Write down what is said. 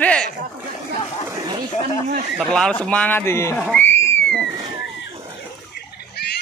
Dek. Terlalu semangat ini.